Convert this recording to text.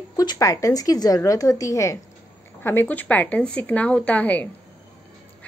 कुछ पैटर्न्स की ज़रूरत होती है, हमें कुछ पैटर्न सीखना होता है।